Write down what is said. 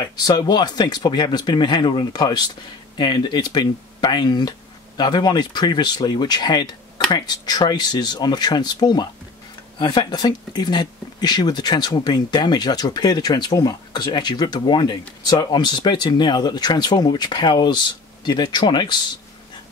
So what I think has probably happened, it's been handled in the post and it's been banged. I've had one of these previously which had cracked traces on the transformer. In fact, I think even had issue with the transformer being damaged. I had to repair the transformer because it actually ripped the winding. So I'm suspecting now that the transformer which powers the electronics